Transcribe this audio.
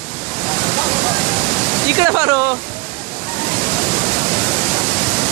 ಈ ಕಡೆ ಬಾರೋ.